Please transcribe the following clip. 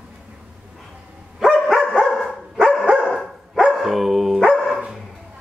So.